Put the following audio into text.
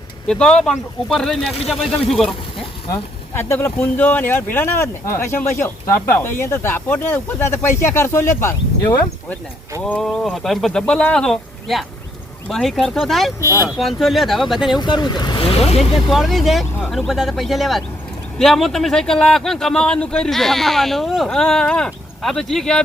એ તો પણ ઉપર લઈને નીકળી જાય પછી તમે શું કરો? હે? હા. આજ તો પેલા પુંજો અને એવા ભીડા ના હોત ને કશમ બસ્યો. તો ઝાપટા હોય. અહીંયા તો ઝાપોટ ને ઉપર જાતે પૈસા ખર્ચો લ્યો જ પાછો. એવું એમ? હોત ને. ઓહો, તમે પણ જબ્બર લાયા છો. યા બહી ખર્ચો થાય અને 500 લ્યો તો હવે બધાને એવું કરવું છે. એવું? જેમ જેમ તોડવી છે અને ઉપર જાતે પૈસા લેવા છે. તેમાં તમે સાયકલ લાયા, કોણ કમાવાનું કર્યું છે? કમાવાનું. હા, આ તો ચી કે.